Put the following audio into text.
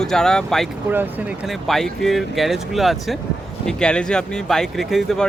যারা বাইক করে আসছেন, এখানে বাইকের গ্যারেজগুলো আছে, এই গ্যারেজে আপনি বাইক রেখে দিতে পারবেন।